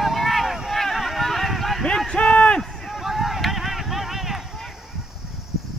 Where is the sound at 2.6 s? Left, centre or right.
Centre.